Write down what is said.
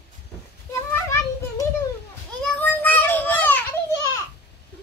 ଏଟା ମୋର୍ ଗାଡ଼ି ଯେ, ନି। ଏଟା ମୋର୍ ଗାଡ଼ି ଯେ।